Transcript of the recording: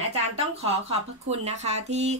อาจารย์ต้องขอขอบพระคุณนะคะที่